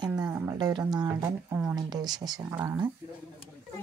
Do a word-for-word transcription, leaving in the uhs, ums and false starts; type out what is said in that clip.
ഇന്ന് നമ്മളുടെ ഒരു നാടൻ ഊണിന്റെ വിശേഷങ്ങളാണ്.